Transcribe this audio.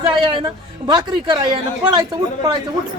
जाय आहे ना, भाकरी कराय आहे ना, पळायचं उठ, पळायचं उठ.